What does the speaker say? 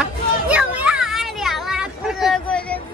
你不要爱脸了，过去过去。